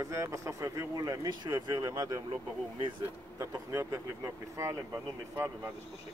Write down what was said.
וזה בסוף העבירו להם, מישהו העביר להם, עד היום לא ברור מי זה, את התוכניות איך לבנות מפעל, הם בנו מפעל ומאז יש פה שקט.